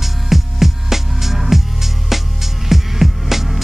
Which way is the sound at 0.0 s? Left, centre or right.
Centre.